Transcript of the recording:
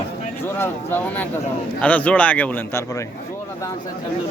জোড়া যাবো না একটা যাবো। আচ্ছা, জোড়া আগে বলেন, তারপরে। জোড়া দাম চাইছে।